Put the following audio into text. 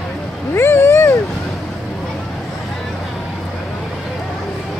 Woo!